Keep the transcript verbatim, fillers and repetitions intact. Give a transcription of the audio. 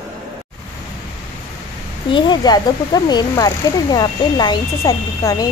ये है जादवपुर का मेन मार्केट। यहाँ पे लाइन से सारी दुकानें।